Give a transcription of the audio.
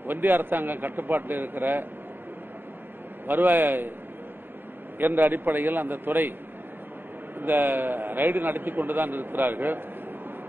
ஒன்றிய அரசாங்கம் கட்டுப்பாட்டில் இருக்கிற வருவாய் என்ற அடிப்படையில் அந்த துறை இந்த ரைடு நடத்தி கொண்டுதான் இருக்கிறார்கள்.